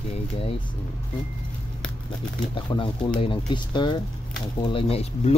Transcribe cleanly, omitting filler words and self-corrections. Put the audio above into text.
Okay guys. Nakikita ko na ang kulay ng tester. Ang kulay niya is blue.